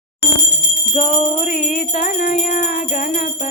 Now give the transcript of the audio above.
Gauri Tanaya Ganapati.